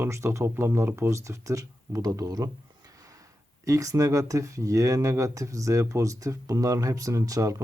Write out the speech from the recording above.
Sonuçta toplamları pozitiftir. Bu da doğru. X negatif, Y negatif, Z pozitif. Bunların hepsinin çarpımı.